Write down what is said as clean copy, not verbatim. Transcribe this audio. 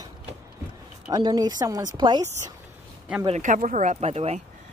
Underneath someone's place. I'm going to cover her up, by the way.